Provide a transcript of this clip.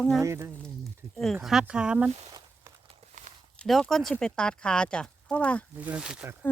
งาม Nej, nej, nej, nej. เออหักขามัน เดี๋ยวก่อนสิไปตัดขาจ้ะ เพราะว่า นี่ก็จะตัด